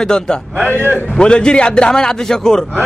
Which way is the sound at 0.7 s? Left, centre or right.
Right.